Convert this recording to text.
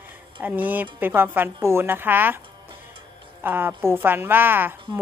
อันนี้เป็นความฝันปู่นะคะ ปู่ฝันว่า